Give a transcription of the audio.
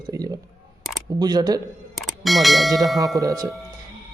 এই জায়গাটা গুজরাটের মালিয়া, যেটা হাঁ করে আছে।